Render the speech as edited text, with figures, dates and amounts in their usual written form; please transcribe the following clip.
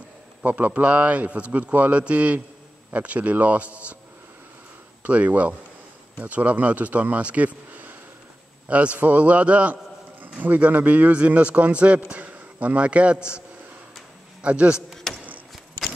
Poplar ply, if it's good quality, actually lasts pretty well. That's what I've noticed on my skiff. As for rudder, we're going to be using this concept on my cats. I just